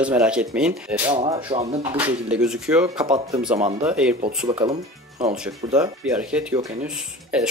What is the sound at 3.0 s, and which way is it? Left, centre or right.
Speech, centre.